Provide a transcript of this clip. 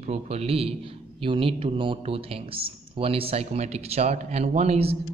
Properly, you need to know two things. One is psychometric chart and one is